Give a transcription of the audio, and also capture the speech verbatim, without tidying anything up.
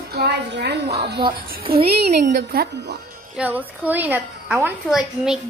Surprise Grandma, but cleaning the pet box. Yeah, let's clean it. I want to like make.